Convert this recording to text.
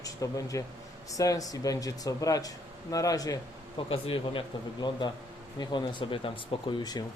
Czy to będzie sens i będzie co brać. Na razie pokazuję Wam, jak to wygląda. Niech one sobie tam w spokoju się.